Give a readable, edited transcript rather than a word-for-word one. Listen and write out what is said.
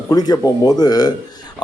குளிக்க போகும்போது.